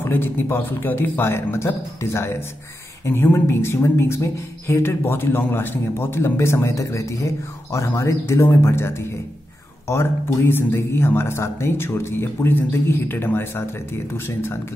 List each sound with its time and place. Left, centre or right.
0.0 s speech: left